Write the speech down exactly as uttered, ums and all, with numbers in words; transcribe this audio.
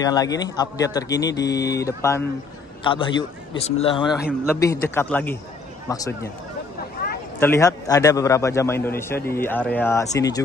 Lagi nih update terkini di depan Ka'bah yuk. Bismillahirrahmanirrahim. Lebih dekat lagi maksudnya. Terlihat ada beberapa jamaah Indonesia di area sini juga.